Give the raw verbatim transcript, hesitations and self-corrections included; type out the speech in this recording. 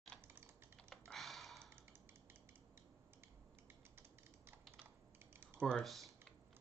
Of course.